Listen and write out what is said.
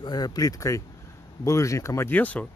плиткой, булыжником Одессу.